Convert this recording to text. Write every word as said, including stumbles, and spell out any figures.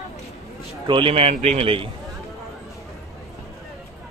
Trolley में entry मिलेगी।